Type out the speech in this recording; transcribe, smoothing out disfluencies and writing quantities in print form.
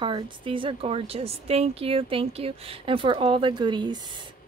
Cards. These are gorgeous. Thank you, thank you, and for all the goodies.